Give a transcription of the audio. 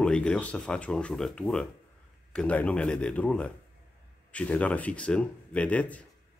E greu să faci o înjurătură când ai numele de Drulă și te doară fix în, vedeți?